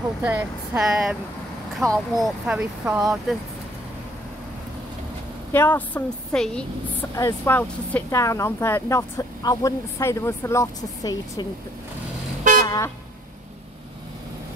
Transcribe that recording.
That can't walk very far. There are some seats as well to sit down on, but not, I wouldn't say there was a lot of seating there.